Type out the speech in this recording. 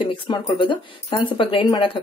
Mix ಮಾಡ್ಕೊಳ್ಬೋದು. ನಾನು ಸ್ವಲ್ಪ ಗ್ರೈಂಡ್ ಮಾಡಕ್.